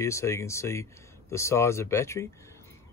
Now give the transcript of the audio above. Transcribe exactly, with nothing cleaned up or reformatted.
Here so you can see the size of battery.